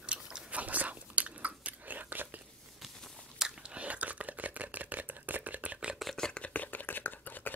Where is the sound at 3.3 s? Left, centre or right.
Centre.